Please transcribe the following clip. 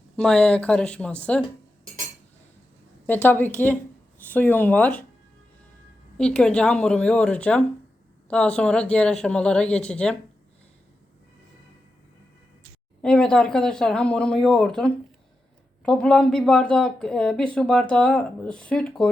Mayaya karışmasın. Ve tabii ki suyum var. İlk önce hamurumu yoğuracağım. Daha sonra diğer aşamalara geçeceğim. Evet arkadaşlar, hamurumu yoğurdum. Toplam bir bardak, bir su bardağı süt koydum.